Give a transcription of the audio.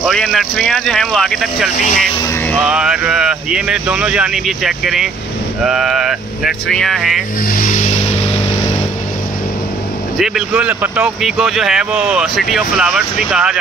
और ये नर्सरियाँ जो हैं वो आगे तक चलती हैं। और ये मेरे दोनों जानिब ये चेक करें, नर्सरियाँ हैं जी बिल्कुल। पत्तोकी को जो है वो city of flowers भी कहा।